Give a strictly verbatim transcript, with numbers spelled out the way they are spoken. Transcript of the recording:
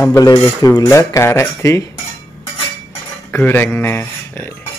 Sambele wis diulek, karek di goreng neh.